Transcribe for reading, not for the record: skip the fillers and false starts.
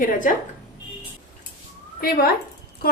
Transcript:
ফেরা যাক। এবার।